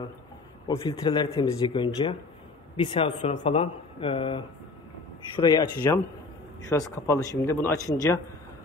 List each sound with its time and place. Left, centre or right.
0.7 s speech: centre